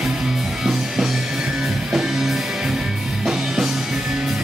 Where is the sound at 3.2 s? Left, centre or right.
Centre.